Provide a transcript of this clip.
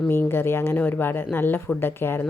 മീൻ കറി, അങ്ങനെ ഒരുപാട് നല്ല ഫുഡൊക്കെ ആയിരുന്നു.